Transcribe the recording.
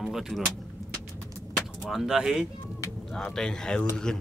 Хамгийн түрүүн тугаандаа хий. За, одоо энэ хавирга нь.